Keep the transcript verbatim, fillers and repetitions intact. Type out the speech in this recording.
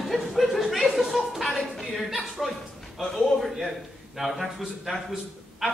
Just, just raise the soft palate there. That's right. Uh, over, yeah. Now that was that was.